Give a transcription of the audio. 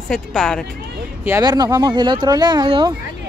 Sunset Park. Y a ver, nos vamos del otro lado.